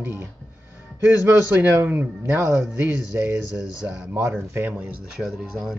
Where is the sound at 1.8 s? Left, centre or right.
Right.